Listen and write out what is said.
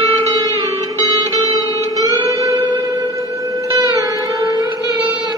(no speech)